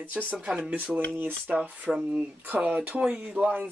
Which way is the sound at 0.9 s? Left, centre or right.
Right.